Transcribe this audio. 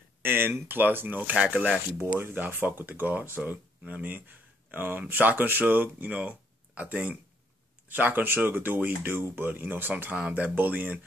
And plus, you know, Kakalaki boys gotta fuck with the guard. So, you know what I mean? Shotgun Suge, you know, I think Shotgun Suge will do what he do, but, you know, sometimes that bullying.